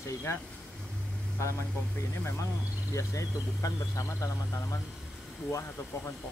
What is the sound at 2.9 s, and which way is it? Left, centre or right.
Speech, left.